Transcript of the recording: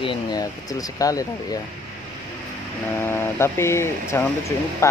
In ya, kecil sekali tapi ya. Nah, tapi jangan 7 in 4.